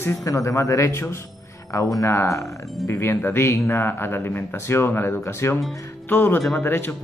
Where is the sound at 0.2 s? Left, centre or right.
Left.